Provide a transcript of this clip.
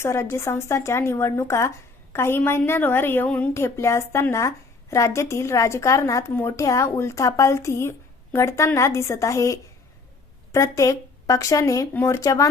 स्वराज्य संस्थांच्या निवडणुका काही महिन्यांवर येऊन ठेपल्या असताना राज्यातील राजकारणात मोठ्या उलथापालथी घडताना दिसत आहे. प्रत्येक पक्षाने मोर्चा.